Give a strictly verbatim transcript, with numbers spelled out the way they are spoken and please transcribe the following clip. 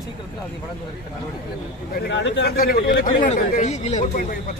சீக்கிரத்தில் அதை வழங்குவதற்கு நடவடிக்கைகளை மேற்கொள்வோம். அடுத்த ஆண்டு.